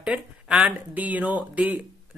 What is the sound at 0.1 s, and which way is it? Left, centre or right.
Speech, right.